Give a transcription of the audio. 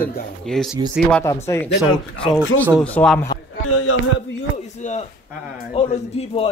Yes, you see what I'm saying? So I'm. Help you is all those people.